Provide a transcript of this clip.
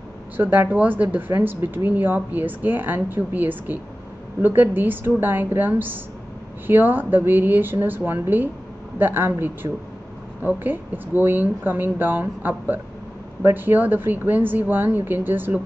So that was the difference between your PSK and QPSK. Look at these two diagrams. Here the variation is only the amplitude. Okay, it's going, coming down, upper. But here the frequency one, you can just look.